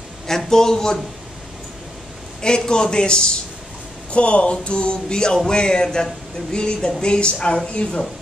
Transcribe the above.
And Paul would echo this call to be aware that really the days are evil.